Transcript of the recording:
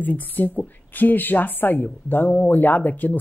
25 que já saiu. Dá uma olhada aqui no